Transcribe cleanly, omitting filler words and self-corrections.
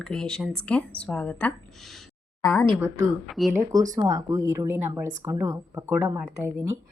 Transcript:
ಕ್ರಿಯೇಷನ್ಸ್ಗೆ ಸ್ವಾಗತ. ನಾನಿವತ್ತು ಎಲೆಕೋಸು ಹಾಗೂ ಈರುಳ್ಳಿನ ಬಳಸ್ಕೊಂಡು ಪಕೋಡ ಮಾಡ್ತಾಯಿದ್ದೀನಿ.